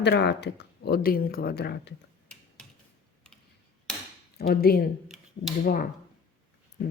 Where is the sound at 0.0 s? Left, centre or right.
Left.